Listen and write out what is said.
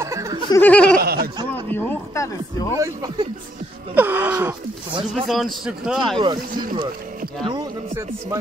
Guck mal, wie hoch das ist, jo. Ja, ich weiß. Das ist arschhoch. Du bist auch ein Stück höher. Teamwork, Teamwork. Ja. Du nimmst jetzt meine.